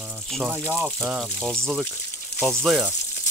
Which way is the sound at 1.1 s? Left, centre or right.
Centre.